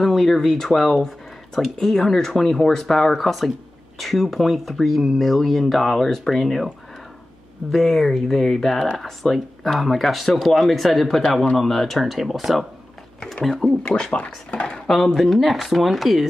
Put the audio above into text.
Liter V12. It's like 820 horsepower, costs like $2.3 million brand new. Very, very badass. Like, oh my gosh, so cool. I'm excited to put that one on the turntable. So, ooh, Porsche box. The next one is